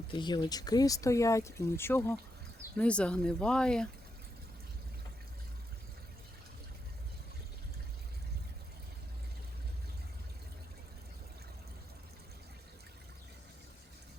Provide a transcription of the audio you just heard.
Гілочки стоять і нічого не загниває.